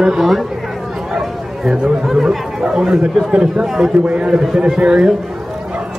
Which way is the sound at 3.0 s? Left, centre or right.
Right.